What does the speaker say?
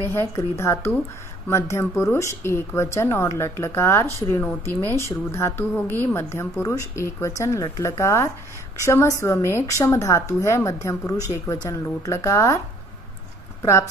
है क्री धातु, मध्यम पुरुष एक वचन और लट लकार। श्रृणोति में श्रु धातु होगी, मध्यम पुरुष एक वचन लट लकार। क्षमस्व में क्षम धातु है, मध्यम पुरुष एक वचन लोट लकार।